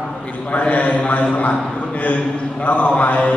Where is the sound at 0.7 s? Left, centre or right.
Left.